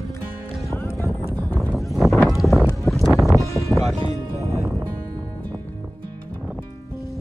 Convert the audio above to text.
काफी।